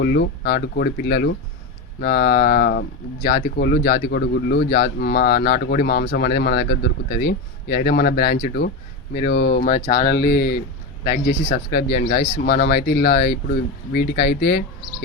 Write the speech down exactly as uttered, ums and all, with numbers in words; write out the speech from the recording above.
కోళ్ళు, నాటుకోడి పిల్లలు, జాతి కోళ్ళు, జాతి కోడి గుడ్లు, జా మా నాటుకోడి మాంసం అనేది మన దగ్గర దొరుకుతుంది. ఇదైతే మన బ్రాంచ్ టూ. మీరు మన ఛానల్ని లైక్ చేసి సబ్స్క్రైబ్ చేయండి గాయ్స్. మనమైతే ఇలా ఇప్పుడు వీటికైతే.